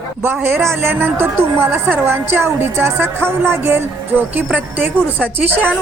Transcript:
बाहेर आल्यानंतर तुम्हाला सर्वांच्या आवडीचा असा खाऊ लागेल, जो की प्रत्येक उरसाची शान.